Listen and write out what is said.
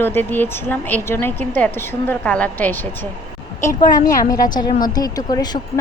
রোদে দিয়েছিলাম, এর জন্যই কিন্তু এত সুন্দর কালারটা এসেছে। এরপর আমি আমের আচারের মধ্যে একটু করে শুকনো